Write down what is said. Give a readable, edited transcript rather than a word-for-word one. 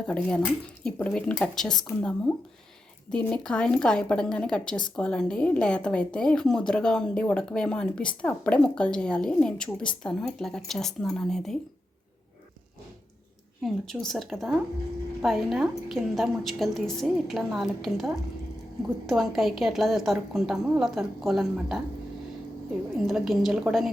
కడిగాను. ఇప్పుడు వీటిని కట్ చేసుకుందాము. దీన్ని కాయని కాయపడంగానే కట్ చేసుకోవాలండి. లేతవైతే ముద్రగా ఉండి ఉడకవేమో అనిపిస్తే అప్పుడే ముక్కలు చేయాలి. నేను చూపిస్తాను ఎట్లా కట్ చేస్తున్నాను అనేది. చూసారు కదా, పైన కింద ముచ్చుకలు తీసి ఇట్లా నాలుగు కింద గుత్తి వంకాయకి ఎట్లా తరుక్కుంటామో అలా తరుక్కోవాలన్నమాట. ఇందులో గింజలు కూడా నేను.